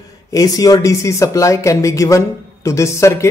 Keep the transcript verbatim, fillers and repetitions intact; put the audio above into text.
A C or D C supply can be given to this circuit.